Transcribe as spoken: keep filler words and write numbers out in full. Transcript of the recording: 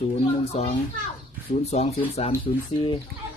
ศูนย์หนึ่งสอง ศูนย์สองศูนย์สามศูนย์สี่